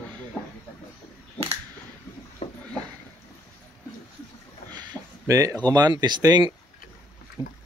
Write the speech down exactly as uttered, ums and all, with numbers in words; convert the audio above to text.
Be, ako man, testing.